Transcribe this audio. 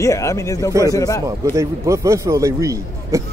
Yeah, I mean, there's no question about it. Smart, because first of all, they read.